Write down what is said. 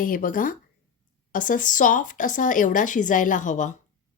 हे बघा, असं सॉफ्ट असा एवढा शिजायला हवा.